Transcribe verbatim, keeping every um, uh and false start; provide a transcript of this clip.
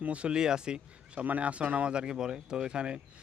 মুসল্লি আছি সব, মানে আসর নামাজ আর কি পড়ে। তো এখানে।